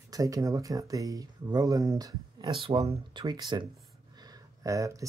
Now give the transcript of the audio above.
Taking a look at the Roland S-1 TweakSynth. This